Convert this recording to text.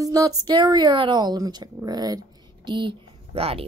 Is not scarier at all. Let me check. Red D Radio.